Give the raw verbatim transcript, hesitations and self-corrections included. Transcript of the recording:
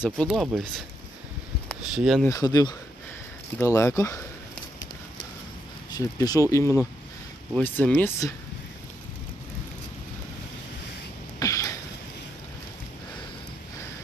Це подобається, що я не ходив далеко, що я пішов іменно в ось це місце.